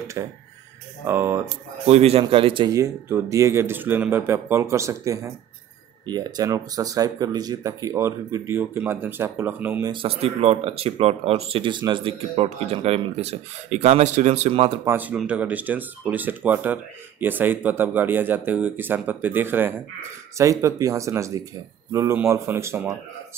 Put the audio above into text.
है। और कोई भी जानकारी चाहिए तो दिए गए डिस्प्ले नंबर पे आप कॉल कर सकते हैं या चैनल को सब्सक्राइब कर लीजिए ताकि और भी वीडियो के माध्यम से आपको लखनऊ में सस्ती प्लॉट, अच्छी प्लॉट और सिटी से नज़दीक की प्लॉट की जानकारी मिलती है। इकाना स्टेडियम से मात्र 5 किलोमीटर का distance, police headquarter या शहीद पथ आप गाड़ियाँ जाते हुए किसान पथ पे देख रहे हैं। शहीद पथ भी यहाँ से नज़दीक है। लुलु mall, Phoenix mall.